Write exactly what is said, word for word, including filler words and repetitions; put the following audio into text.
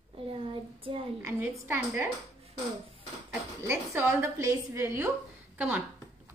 Rajan. And which standard? First. Okay, let's solve the place value. Come on.